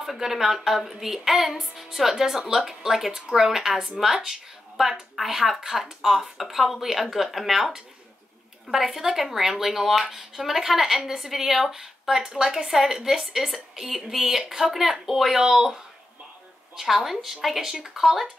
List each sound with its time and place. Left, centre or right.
0.0 s speech: centre
12.2 s a woman's voice: right
12.6 s speech: centre
16.7 s speech: centre